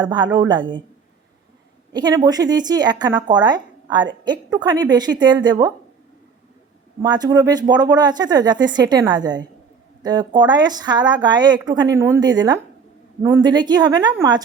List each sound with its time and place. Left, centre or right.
0.0 s speech: centre
1.9 s speech: centre
7.0 s speech: centre